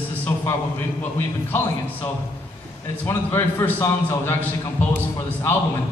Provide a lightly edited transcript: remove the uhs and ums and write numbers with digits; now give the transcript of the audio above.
This is so far what we've been calling it. So it's one of the very first songs that was actually composed for this album. And